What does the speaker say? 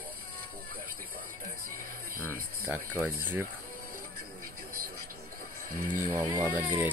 Такой джип. Нива Лада грязь.